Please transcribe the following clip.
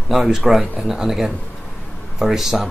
No, he was great, and again, very sad.